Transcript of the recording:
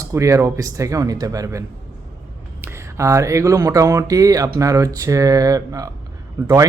Courier office থেকেও নিতে পারবেন। আর এগুলো মোটামুটি আপনার হচ্ছে ড্রয়িং।